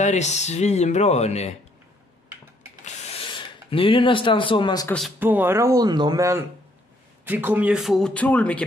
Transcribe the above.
Här är svinbra, hörni. Nu är det nästan så man ska spara honom, men vi kommer ju få otroligt mycket.